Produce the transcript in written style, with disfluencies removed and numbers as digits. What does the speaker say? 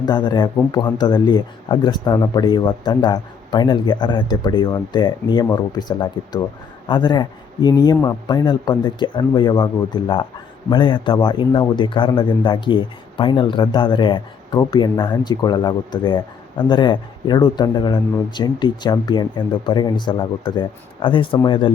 ರದ್ದಾದರೆ ಗುಂಪು ಹಂತದಲ್ಲಿ ಅಗ್ರಸ್ಥಾನ ಪಡೆಯುವ ತಂಡ ಫೈನಲ್ಗೆ ಅರ್ಹತೆ ಪಡೆಯುವಂತೆ ನಿಯಮ ರೂಪಿಸಲಾಗಿತ್ತು. ಆದರೆ ಈ ನಿಯಮ ಫೈನಲ್ ಪಂದ್ಯಕ್ಕೆ ಅನ್ವಯವಾಗುವುದಿಲ್ಲ. ಮಳೆ ಅಥವಾ ಇನ್ನಾವುದೇ ಕಾರಣದಿಂದಾಗಿ ಫೈನಲ್ ರದ್ದಾದರೆ ಟ್ರೋಫಿಯನ್ನು ಹಂಚಿಕೊಳ್ಳಲಾಗುತ್ತದೆ. ಅಂದರೆ ಎರಡೂ ತಂಡಗಳನ್ನು ಜಂಟಿ ಚಾಂಪಿಯನ್ ಎಂದು ಪರಿಗಣಿಸಲಾಗುತ್ತದೆ. ಅದೇ ಸಮಯದಲ್ಲಿ.